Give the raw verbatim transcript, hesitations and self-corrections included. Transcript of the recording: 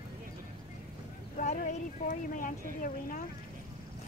Rider eighty-four, you may enter the arena.